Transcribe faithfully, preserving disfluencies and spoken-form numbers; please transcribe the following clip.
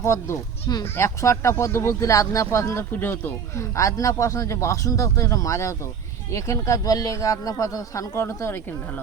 পদ্ম, হুম। একশো আটটা পদ্ম বলতে আদনা পছন্দ পুজো হতো। আদনা পছন্দ যে বাসন থাকতো, এটা মাজা হতো। এখানকার জল লেগে আদনা পছন্দ স্নান করানো হতো, আর এখানে ঢালা।